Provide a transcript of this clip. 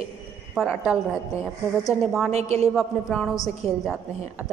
पर अटल रहते हैं। अपने वचन निभाने के लिए वह अपने प्राणों से खेल जाते हैं। अतः।